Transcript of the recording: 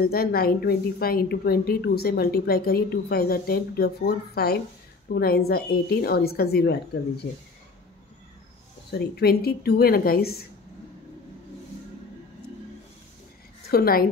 मिलता है 925 इंटू 20, 2 से मल्टीप्लाई करिए, 2 5 ज़ा 10, 2 ज़ा 4 5, 2 9 ज़ा 18 और इसका 0 ऐड कर दीजिए। सॉरी 22 है ना गाइस, तो 9।